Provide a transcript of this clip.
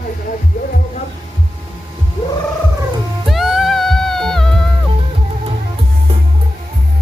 เดี๋ยวเราครับ